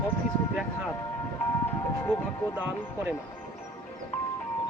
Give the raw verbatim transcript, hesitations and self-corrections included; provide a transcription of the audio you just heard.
সব কিছু দেখার সৌভাগ্য দান করে না।